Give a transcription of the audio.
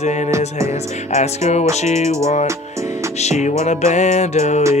In his hands. Ask her what she want. She want a bando.